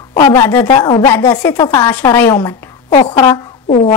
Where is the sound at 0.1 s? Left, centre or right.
Centre.